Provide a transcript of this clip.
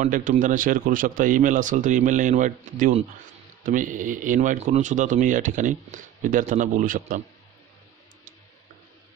Contact तुम्ही त्यांना share करू शकता. ईमेल असेल तर ईमेलने इन्व्हाइट देऊन तुम्ही इन्व्हाइट करूनसुद्धा तुम्ही या ठिकाणी विद्यार्थ्यांना बोलू शकता.